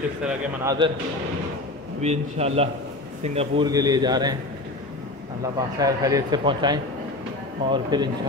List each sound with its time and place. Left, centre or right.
0.2 s speech: centre
2.0 s a man's voice: right
5.8 s speech: centre